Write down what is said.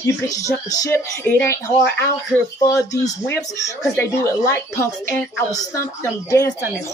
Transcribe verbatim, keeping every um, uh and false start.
You bitches jumping ship. It ain't hard out here for these wimps, cause they do it like punks, and I will stump them dance on it.